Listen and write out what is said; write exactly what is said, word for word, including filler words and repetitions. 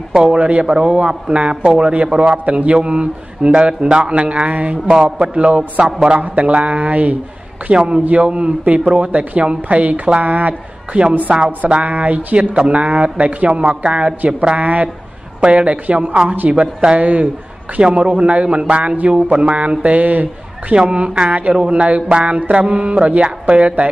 ពោលរៀបរាប់ណា ពោលរៀបរាប់ទាំងយំដឺតដក់នឹងឯង បពិតលោកសពបរោះទាំងឡាយ ខ្ញុំយំពីព្រោះតែខ្ញុំភ័យខ្លាច ខ្ញុំសោកស្ដាយជាតិកំណើតដែលខ្ញុំមកកើតជាប្រែត។ ពេលដែលខ្ញុំអស់ជីវិតទៅ ខ្ញុំរស់នៅមិនបានយូរប៉ុន្មានទេ ខ្ញុំអាចរស់នៅបានត្រឹមរយៈពេលតែ